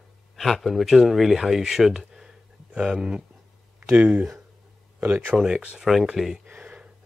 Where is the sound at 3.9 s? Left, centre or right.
Right.